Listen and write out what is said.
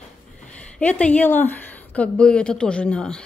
Это ела, как бы это тоже на